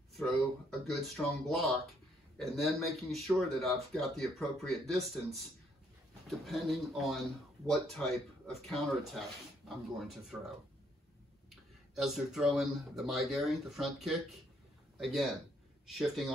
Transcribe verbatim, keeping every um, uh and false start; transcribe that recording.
Throw a good strong block, and then making sure that I've got the appropriate distance depending on what type of counterattack I'm going to throw. As they're throwing the Mae Geri, the front kick, again, shifting.